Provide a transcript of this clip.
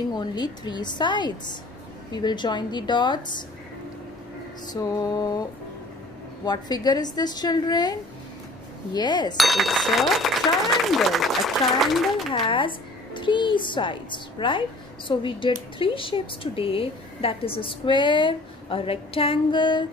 Only three sides. We will join the dots. So what figure is this, children? Yes, it's a triangle. A triangle has three sides, right? So we did three shapes today, that is a square, a rectangle.